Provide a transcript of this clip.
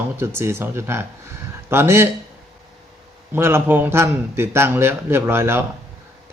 2.4 2.5 ตอนนี้ เมื่อลำโพงท่านติดตั้งเรียบร้อยแล้ว